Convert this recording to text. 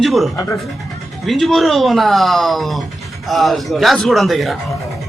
Vinjamuru address? Vinjamuru మన gas Gudem దగ్గర.